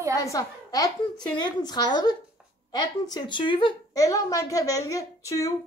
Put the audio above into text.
Altså 18 til 19.30, 18 til 20, eller man kan vælge 20.